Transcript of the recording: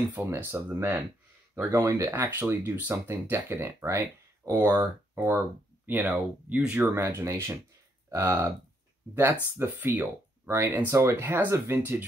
Sinfulness of the men. They're going to actually do something decadent, right? Or you know, use your imagination. That's the feel, right? And so it has a vintage